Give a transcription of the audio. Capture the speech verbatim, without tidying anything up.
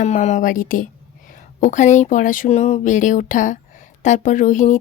মামা বাড়িতে। ওখানেই পড়াশুনো, বেড়ে ওঠা। তারপর রোহিণী।